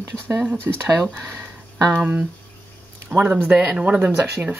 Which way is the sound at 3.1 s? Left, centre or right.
Right.